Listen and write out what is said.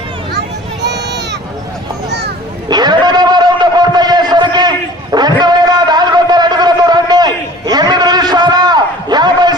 8వ రౌండ్ పూర్తయ్యేసరికి 2400 అడుగుల దూరాన్ని 8 నిమిషాల 50.